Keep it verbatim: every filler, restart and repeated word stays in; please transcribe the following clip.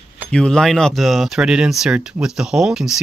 You line up the threaded insert with the hole. You can see